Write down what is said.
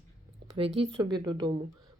Прийдіть собі додому.